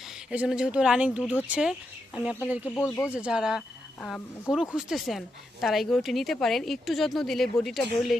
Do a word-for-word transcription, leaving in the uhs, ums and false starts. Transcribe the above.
এই জন্য যেহেতু রানিং দুধ হচ্ছে, আমি আপনাদেরকে বলবো যে যারা গরু খুঁজতেছেন তারা এই গরুটি নিতে পারেন। একটু যত্ন দিলে বডিটা ভরলে।